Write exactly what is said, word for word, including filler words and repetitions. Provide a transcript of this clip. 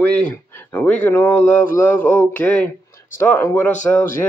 We, and we can all love, love, okay. Starting with ourselves, yeah.